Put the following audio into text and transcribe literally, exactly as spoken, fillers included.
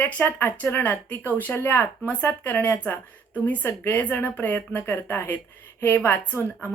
प्रत्यक्षात आचरणात ती कौशल्य आत्मसात करण्याचा तुम्ही सगळेजण प्रयत्न करता आहेत. हे वाचून.